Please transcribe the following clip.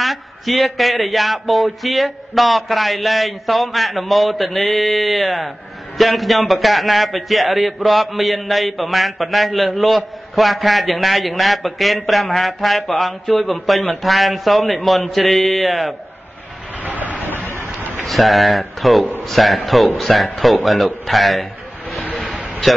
ជាកិរិយាបូជាដ៏ក្រៃលែង សូមអនុមោទនា។ ចឹងខ្ញុំបកណាបច្ចៈរៀបរាប់មានន័យប្រមាណប៉ុណ្ណេះ លើសលួសខ្វះខាតយ៉ាងណាយ៉ាងណា ប្រគេនព្រះមហាថេរព្រះអង្គជួយបំពេញបន្ថែម សូមនិមន្តជ្រាប។ សាធុ សាធុ សាធុ អនុថេរ។